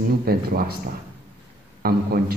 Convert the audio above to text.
Nu pentru asta am conceput.